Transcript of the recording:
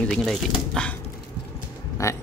Dính ở đây thì đấy.